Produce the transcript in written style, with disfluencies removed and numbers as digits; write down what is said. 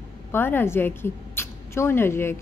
Para Zeki. Çona Zeki.